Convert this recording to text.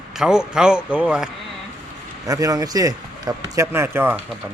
เขาก็ว่า นะพี่น้อง FC ครับแคปหน้าจอครับ